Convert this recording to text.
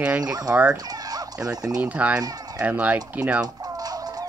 Can get hard in like the meantime, and like, you know,